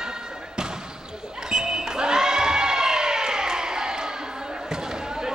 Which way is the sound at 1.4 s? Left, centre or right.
Centre.